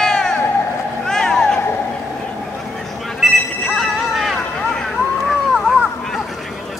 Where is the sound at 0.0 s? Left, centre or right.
Centre.